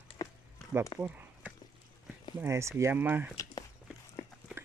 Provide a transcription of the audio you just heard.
Vapor. Se llama.